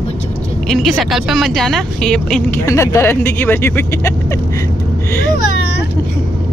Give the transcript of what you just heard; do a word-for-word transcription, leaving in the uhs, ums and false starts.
इनकी शक्ल पे मत जाना, ये इनके अंदर दरिंदगी भरी हुई है।